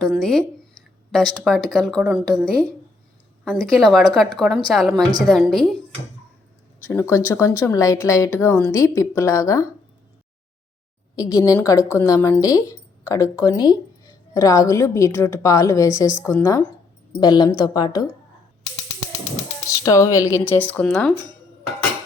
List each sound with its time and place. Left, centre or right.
0.0 s speech: centre
3.4 s speech: centre
7.3 s speech: centre
11.2 s speech: centre
19.6 s speech: centre